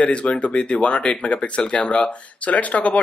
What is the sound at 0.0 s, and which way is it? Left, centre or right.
Speech, left.